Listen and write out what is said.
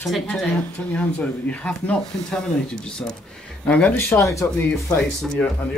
Turn your hands over. You have not contaminated yourself. Now I'm going to shine it up near your face and your